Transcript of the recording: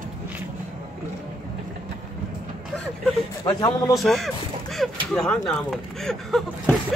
Laat je handen maar los hoor. Je hangt namelijk.